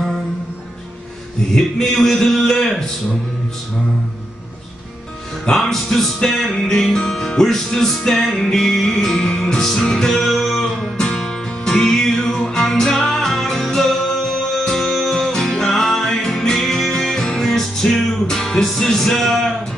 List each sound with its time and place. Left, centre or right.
1.5 s music: centre
5.6 s music: centre
6.5 s music: centre
10.2 s music: centre
12.5 s music: centre
14.3 s music: centre
14.8 s music: centre